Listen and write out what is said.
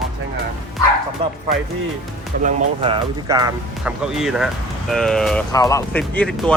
ใช้งานสำหรับใครที่กำลังมองหาวิธีการทำเก้าอี้นะฮะ ข่าวละ10 20 ตัว